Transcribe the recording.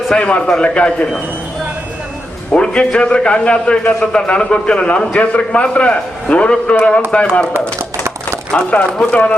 ಸಹಿ ಮಾಡ್ತಾರೆ ಲೆಕ್ಕ ಹಾಕಿ. ಉಳ್ಕಿ ಕ್ಷೇತ್ರಕ್ಕೆ ಹಂಗಾತು ಹಿಂಗಾತಂತ ನನಗೆ ಗೊತ್ತಿಲ್ಲ, ನಮ್ಮ ಕ್ಷೇತ್ರಕ್ಕೆ ಮಾತ್ರ 100ಕ್ಕೆ 101 ಸಹಿ ಮಾಡ್ತಾರೆ ಅಂತ ಅದ್ಭುತವಾದ.